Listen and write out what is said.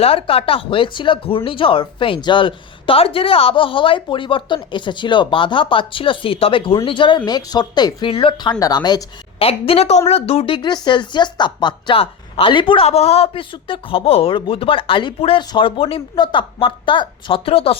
কাটা হয়েছিল ঘূর্ণিঝড় ফেঞ্জাল। তার জেরে আবহাওয়ায় পরিবর্তন এসেছিল, বাধা পাচ্ছিল শীত। তবে ঘূর্ণিঝড়ের মেঘ সরতেই ফিরল ঠান্ডার আমেজ। একদিনে কমল 2 ডিগ্রি সেলসিয়াস তাপমাত্রা। আলিপুর আবহাওয়া অফিস সূত্রে খবর, বুধবার আলিপুরের সর্বনিম্ন তাপমাত্রা 17।